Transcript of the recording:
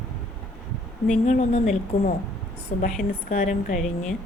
നിങ്ങളൊന്ന് നിൽക്കുമോ? സുബഹി നിസ്കാരം കഴിഞ്ഞ്.